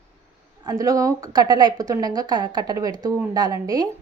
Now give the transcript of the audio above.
అందులో కట్టలు అయిపోతుండగా కట్టలు పెడుతూ ఉండాలండి.